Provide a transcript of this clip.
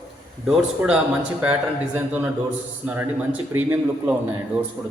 Doors కూడా మంచి pattern డిజైన్తో ఉన్న డోర్స్ ఇస్తున్నారండి. మంచి ప్రీమియం లుక్లో ఉన్నాయి డోర్స్ కూడా.